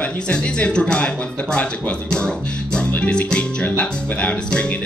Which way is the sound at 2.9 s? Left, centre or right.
Centre.